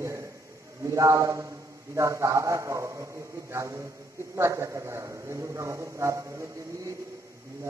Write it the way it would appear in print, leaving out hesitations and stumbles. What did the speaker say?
है। निरालम बिना सहारा का होकर के उसके जाल में कितना क्या करना है। निर्गुण ब्रह्म को प्राप्त करने के लिए बिना।